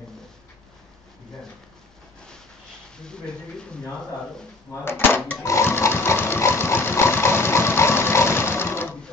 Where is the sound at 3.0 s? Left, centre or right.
Centre.